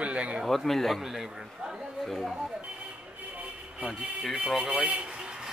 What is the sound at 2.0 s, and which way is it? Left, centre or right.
Speech, centre.